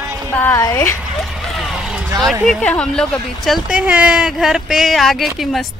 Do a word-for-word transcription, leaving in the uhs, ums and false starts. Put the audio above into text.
Bye. तो ठीक है, हम लोग अभी चलते हैं घर पे, आगे की मस्ती।